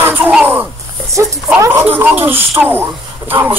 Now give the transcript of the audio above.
Antoine! Just I'm about to go to the store and I'm